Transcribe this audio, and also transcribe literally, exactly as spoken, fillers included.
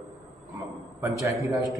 Panchayati Raj.